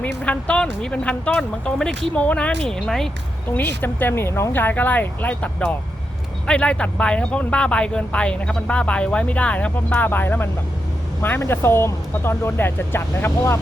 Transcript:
มีเป็นพันต้น มีเป็นพันต้นบางโตไม่ได้ขี้โม้นะนี่เห็นไหมตรงนี้เต็มๆนี่น้องชายก็ไล่ตัดดอก ไล่ตัดใบนะครับเพราะมันบ้าใบเกินไปนะครับ มันบ้าใบไว้ไม่ได้นะครับเพราะมันบ้าใบแล้วมันแบบ ไม้มันจะโทรมพอตอนโดนแดดจัดๆนะครับเพราะว่า